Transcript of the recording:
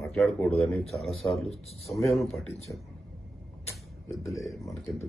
మాట్లాడకూడదని చాలాసార్లు సంయమనం పాటించాను. వద్దులే మనకెందుకు.